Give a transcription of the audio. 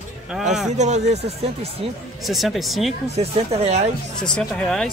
Ah. Assim deve fazer 65. 65. R$ 60. R$ 60.